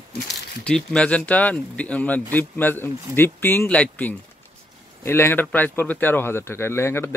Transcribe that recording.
Deep magenta, deep pink, light pink. এই লেহেঙ্গাটার price পড়বে 13,000 টাকা। লেহেঙ্গাটা।